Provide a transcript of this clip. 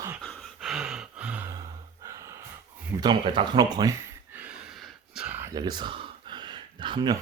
물장갑까지 딱 쳐놓고. 자, 여기서 한 명.